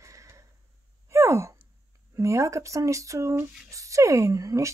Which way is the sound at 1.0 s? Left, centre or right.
Right.